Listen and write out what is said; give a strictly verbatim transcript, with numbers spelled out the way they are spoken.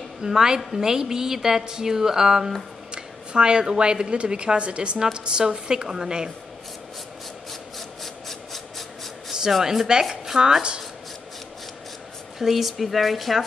Might maybe that you um, file away the glitter because it is not so thick on the nail. So in the back part, please be very careful.